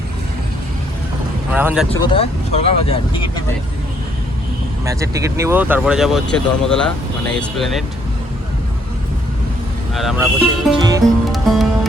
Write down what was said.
আমরা এখন যাচ্ছি কোথায়? সরকার বাজার টিকিট নিতে। ম্যাচের টিকিট নিব, তারপরে যাবো হচ্ছে ধর্মতলা, মানে এসপ্ল্যানেড। আর আমরা বসে আছি।